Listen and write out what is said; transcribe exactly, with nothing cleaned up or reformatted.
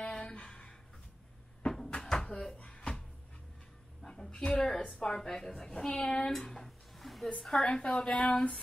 And I put my computer as far back as I can. This curtain fell down.